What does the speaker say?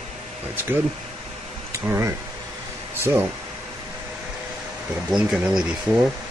Light's good. Alright, so got a blink on LED 4.